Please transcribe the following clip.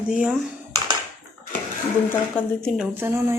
দিয়া দুম তাড়াক্কা দুই তিনটা উঠছে না।